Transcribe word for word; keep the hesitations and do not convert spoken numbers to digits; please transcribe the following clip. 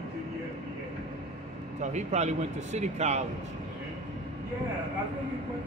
To the N B A. So he probably went to City College. Yeah, I think he went.